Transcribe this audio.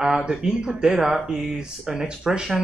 The input data is an expression